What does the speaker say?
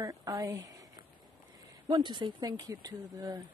I want to say thank you to the